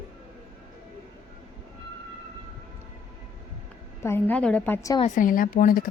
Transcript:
பாருங்கள், அதோட பச்சை வாசனை எல்லாம் போனதுக்கு.